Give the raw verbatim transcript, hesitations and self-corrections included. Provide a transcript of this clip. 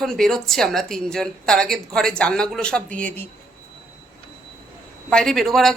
এখন বেরোচ্ছি আমরা তিনজন, তার আগে ঘরের জানলাগুলো সব দিয়ে দিই। বাইরে বেরোবার আগে।